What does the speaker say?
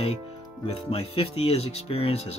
With my 50 years experience as